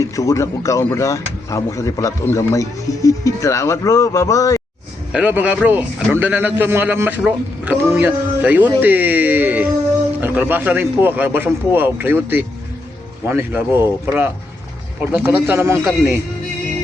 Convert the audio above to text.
Sugod na kong kaon bro ha. Amo sa di palaton gamay. Salamat bro, bye-bye. Hello mga bro, anong na nato mga lamas bro? Katong niya, sayote. Ang kalabasa rin po, kalabasang po, ug sayote. Manis na bro, para paglata-lata naman karne.